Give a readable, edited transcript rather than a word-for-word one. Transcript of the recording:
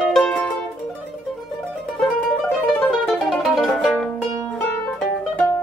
(no speech)